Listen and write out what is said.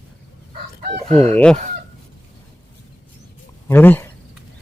โอ้โห ดูดิ